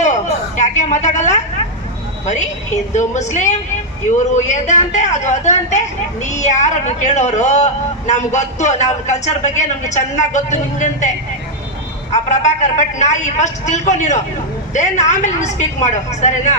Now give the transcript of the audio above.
ಯಾಕೆ ಮಾತಾಡಲ್ಲ? ಬರೀ ಹಿಂದೂ ಮುಸ್ಲಿಂ, ಇವರು ಎದಂತೆ, ಅದು ಅದು ಅಂತೆ. ನೀ ಯಾರನ್ನು ಕೇಳೋರು? ನಮ್ಗೆ ಗೊತ್ತು, ನಮ್ ಕಲ್ಚರ್ ಬಗ್ಗೆ ನಮ್ಗೆ ಚೆನ್ನಾಗ್ ಗೊತ್ತು ನಿನ್ಗಂತೆ. ಆ ಪ್ರಭಾಕರ್ ಭಟ್ ನಾಯಿ, ಫಸ್ಟ್ ತಿಳ್ಕೊ ನೀನು, then ಆಮೇಲೆ ನೀನು ಸ್ಪೀಕ್ ಮಾಡು, ಸರಿನಾ?